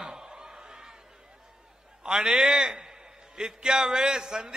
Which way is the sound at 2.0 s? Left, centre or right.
Right.